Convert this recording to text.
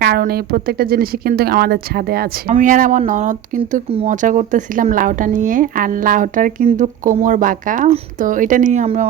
কারণ এই প্রত্যেকটা জিনিসই কিন্তু আমাদের ছাদে আছে। আমি আর আমার ননদ কিন্তু মজা করতেছিলাম লাউটা নিয়ে, আর লাউটার কিন্তু কোমর বাঁকা, তো এটা নিয়ে আমরা।